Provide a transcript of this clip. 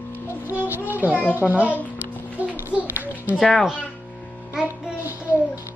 Trời ơi, con nó. Làm sao?